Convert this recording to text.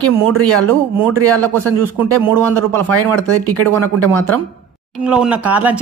3 రియాలు. 3 రియాల కోసం చూసుకుంటే 300 రూపాయల ఫైన్ పడుతుంది టికెట్ కొనకుంటే మాత్రం. లో ఉన్న కార్లను.